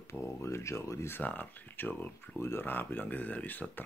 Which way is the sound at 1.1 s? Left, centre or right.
Left.